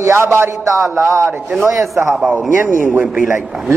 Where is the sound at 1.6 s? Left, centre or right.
Right.